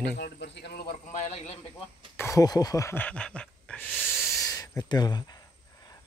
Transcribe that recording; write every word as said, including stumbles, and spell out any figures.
Ini. Kalau dibersihkan dulu baru kembali lagi lembek wah. Betul, Pak.